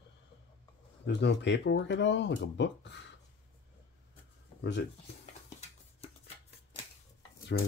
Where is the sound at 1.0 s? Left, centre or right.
Left.